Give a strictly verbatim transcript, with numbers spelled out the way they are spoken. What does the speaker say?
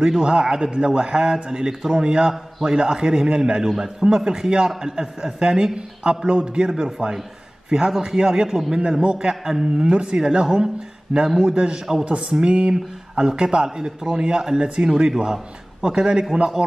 نريدها، عدد اللوحات الإلكترونية وإلى آخره من المعلومات. ثم في الخيار الثاني Upload Gerber File، في هذا الخيار يطلب منا الموقع أن نرسل لهم نموذج أو تصميم القطع الإلكترونية التي نريدها. وكذلك هنا.